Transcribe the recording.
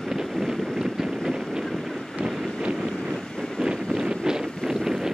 (no speech)